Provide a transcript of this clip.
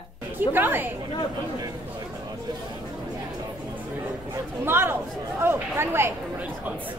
Keep going. Models. Oh, runway.